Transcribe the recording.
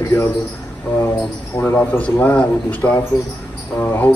Together on that offensive line with Mustafa.